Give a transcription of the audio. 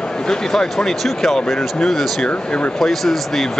The 5522 calibrator is new this year. It replaces the